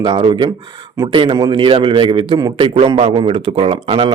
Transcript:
ஆரோக்கியம். முட்டையை நம்ம வந்து நீராவியில் வேக வைத்து முட்டை குழம்பாகவும் எடுத்துக்கொள்ளலாம். ஆனால்